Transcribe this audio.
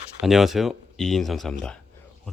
안녕하세요, 이인상사입니다.